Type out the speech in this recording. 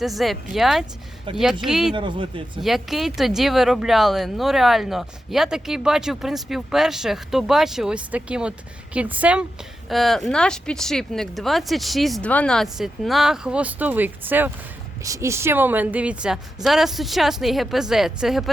ТЗ-5, Такий в житті не розлетиться. Який тоді виробляли. Ну реально, я такий бачу, в принципі, вперше. Хто бачив ось таким от кільцем. Наш підшипник 2612 на хвостовик. Це і ще момент, дивіться, зараз сучасний ГПЗ, це ГПЗ.